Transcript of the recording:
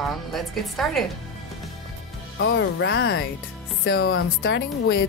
Let's get started. Alright, so I'm starting with